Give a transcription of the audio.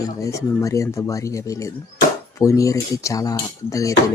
Guys. మేము మరీ అంత భారీగా వేయలేదు. పోయిన ఇయర్ అయితే చాలా పెద్దగా అయితే.